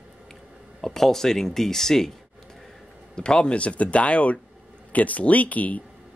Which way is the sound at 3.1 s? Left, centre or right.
Centre.